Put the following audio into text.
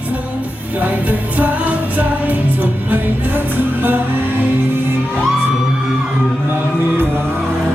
เธอได้แต่ถามใจทำไมนะทำไม เธอมีห่วงมาให้รัก